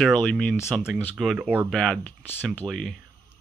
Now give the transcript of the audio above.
Necessarily mean something's good or bad simply.